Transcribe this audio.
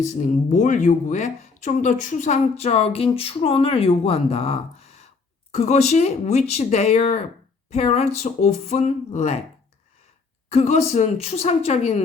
Reasoning. 뭘 요구해? 좀 더 추상적인 추론을 요구한다. 그것이 which their parents often lack. 그것은 추상적인.